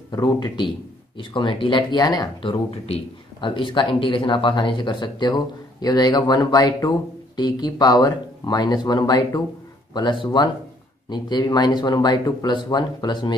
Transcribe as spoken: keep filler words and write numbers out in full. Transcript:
Root T, इसको हमने T late किया है ना, तो रूट टी। अब इसका इंटीग्रेशन आप आसानी से कर सकते हो, ये हो जाएगा one by two T की power minus one by two plus one, नीचे भी minus one by two plus one plus में।